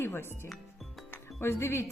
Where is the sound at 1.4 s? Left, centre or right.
Left.